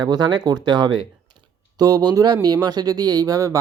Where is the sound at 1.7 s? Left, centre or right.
Right.